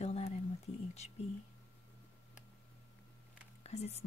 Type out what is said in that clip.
Fill that in with the HB because it's